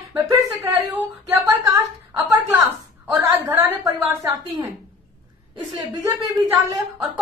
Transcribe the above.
मैं फिर से कह रही हूं कि upper caste, upper class और राजघराने परिवार से आती हैं, इसलिए बीजेपी भी जान ले और।